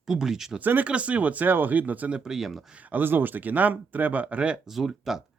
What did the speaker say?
Публічно. Це некрасиво, це огидно, це неприємно. Але знову ж таки, нам треба результат.